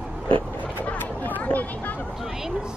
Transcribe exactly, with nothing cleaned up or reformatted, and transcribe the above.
James?